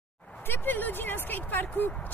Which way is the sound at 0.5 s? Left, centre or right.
Left.